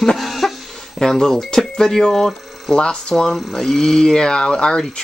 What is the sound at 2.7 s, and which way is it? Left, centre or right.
Speech, left.